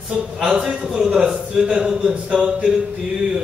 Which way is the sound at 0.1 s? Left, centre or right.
Centre.